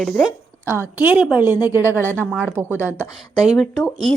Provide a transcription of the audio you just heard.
ಹೇಳಿದರೆ ಕೇರೆ ಬಳ್ಳಿಯಿಂದ ಗಿಡಗಳನ್ನು ಮಾಡಬಹುದಂತ. ದಯವಿಟ್ಟು ಈ